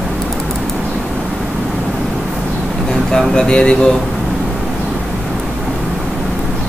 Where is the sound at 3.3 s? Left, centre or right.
Centre.